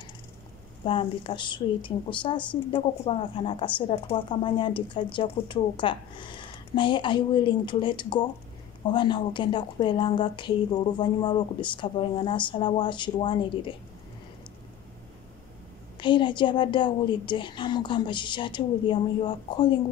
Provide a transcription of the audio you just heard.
Bambi kaswiti, nkusaasiddeko kubanga kano akaseera twakamanya nti kajja kutuuka, naye are you willing to let go, oba nawe ogenda kubeera nga Keira oluvannyuma lw'okudiscoveringa n'asalawo akirwanirire? Keira gy'abadde awulidde n'amugamba, "Kiki ate William, you are calling?"